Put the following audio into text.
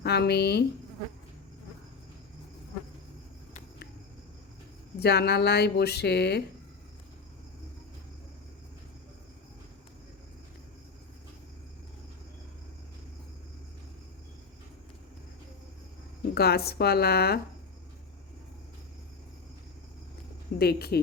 আমি জানালায় বসে গাছপালা দেখি।